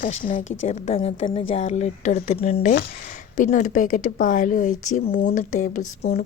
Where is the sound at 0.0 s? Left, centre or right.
Left.